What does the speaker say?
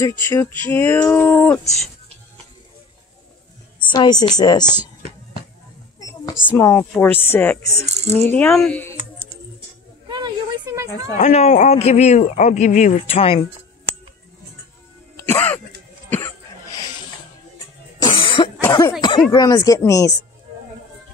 They're too cute. Size is this? Small, 4-6. Medium? Grandma, you're wasting my time. I know. I'll give you time. Grandma's getting these.